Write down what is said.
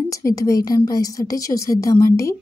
With weight and price తోటి చూసేద్దామండి.